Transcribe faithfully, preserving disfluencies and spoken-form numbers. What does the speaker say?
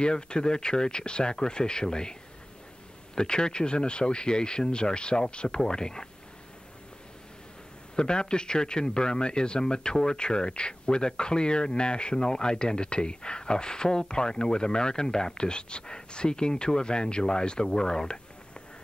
Give to their church sacrificially. The churches and associations are self-supporting. The Baptist Church in Burma is a mature church with a clear national identity, a full partner with American Baptists seeking to evangelize the world.